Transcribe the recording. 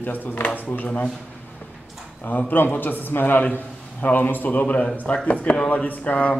Víťazstvo zaslúžené. V prvom polčase sme hralo mužstvo dobre z taktického hľadiska.